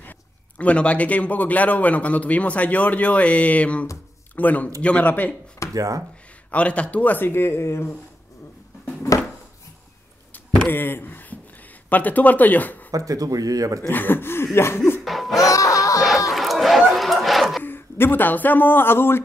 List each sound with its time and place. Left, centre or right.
0.0 s a man's voice: left
5.7 s speech: right
6.5 s a man's voice: centre; by 7.9 s left
10.3 s a sound: left
11.9 s a man's voice: left
12.9 s speech: right
13.8 s a sound: left
15.0 s laughter: centre
15.5 s snicker: left
16.3 s run: centre
16.9 s a sound: centre
17.6 s speech: left